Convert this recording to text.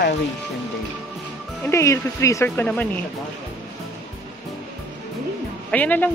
Expiration date. Hindi, i-freezer ko naman eh. Ayan na lang.